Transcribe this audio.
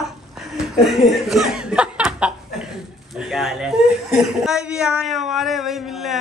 क्या हाल है? भाई भी आए हमारे भाई मिलने।